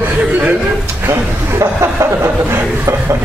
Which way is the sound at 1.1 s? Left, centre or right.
Right.